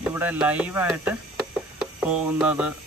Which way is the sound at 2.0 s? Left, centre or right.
Centre.